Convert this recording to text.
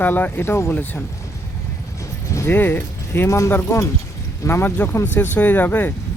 তাআলা এটাও বলেছেন যে হে ইমানদারগণ, নামাজ যখন শেষ হয়ে যাবে